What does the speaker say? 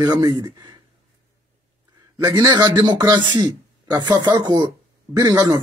La Guinée la démocratie, la fafal ko biringa.